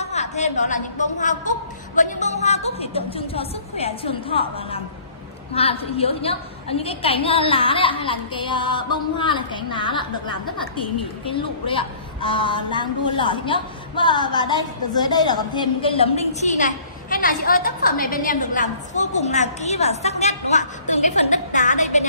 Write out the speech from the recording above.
Họa thêm đó là những bông hoa cúc. Với những bông hoa cúc thì tượng trưng cho sức khỏe, trường thọ và làm hoa chữ hiếu thì nhá. Những cái cánh lá đấy ạ, hay là những cái bông hoa là cánh lá là được làm rất là tỉ mỉ, cái lụ đây ạ, lang đua lở thì nhá. Và đây ở dưới đây là còn thêm những cái lấm linh chi này. Hay là chị ơi, tác phẩm này bên em được làm vô cùng là kỹ và sắc nét đúng không ạ? Từ cái phần đất đá đây bên